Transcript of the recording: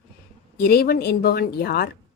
இறைவன் என்பவன் யார்?